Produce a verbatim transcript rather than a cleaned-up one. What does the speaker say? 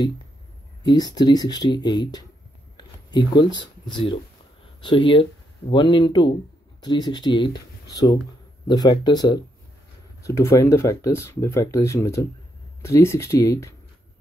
Is three sixty-eight equals zero. So here one into three sixty-eight, so the factors are, so to find the factors by factorization method, three sixty-eight.